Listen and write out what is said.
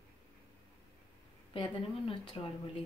Pues ya tenemos nuestro arbolito.